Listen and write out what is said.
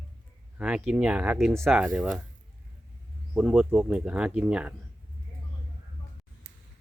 หากินยากหากินซ่าแต่ว่า ฝนบ่ตกนี่ก็หากินยาก